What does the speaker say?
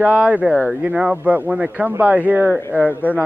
Shy there, you know, but when they come by here, they're not.